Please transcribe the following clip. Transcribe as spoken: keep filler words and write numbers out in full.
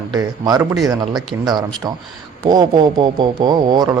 மறுபடியும் இதை நல்லா கிண்ட ஆரம்பிச்சிட்டோம். போக போக போக போக போக ஓரளவு.